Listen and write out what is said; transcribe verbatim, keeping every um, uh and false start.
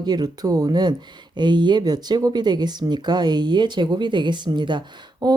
루트 오는 a의 몇 제곱이 되겠습니까? a의 제곱이 되겠습니다. 어,